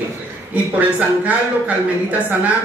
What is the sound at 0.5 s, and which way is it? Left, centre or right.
A woman's voice, centre.